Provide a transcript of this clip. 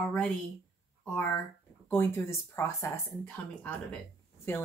Already are going through this process and coming out of it feeling.